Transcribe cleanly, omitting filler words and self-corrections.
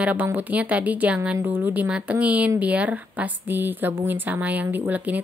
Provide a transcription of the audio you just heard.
Merah bawang putihnya tadi jangan dulu dimatengin, biar pas digabungin sama yang diulek ini.